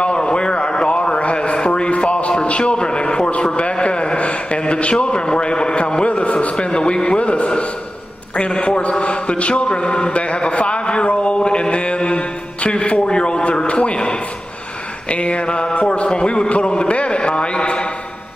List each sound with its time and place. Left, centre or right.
0.0 s a sound: left
2.7 s a sound: left
4.9 s a man's voice: left
6.0 s a man's voice: left
6.8 s a man's voice: left
8.6 s a man's voice: left
15.0 s a man's voice: left
15.4 s a man's voice: left
15.7 s a man's voice: left